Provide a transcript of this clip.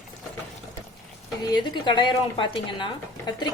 இது எதுக்கு கடையிறோம் பார்த்தீங்கன்னா, கத்திரிக்காய்.